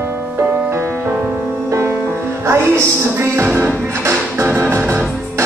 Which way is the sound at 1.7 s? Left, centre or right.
Right.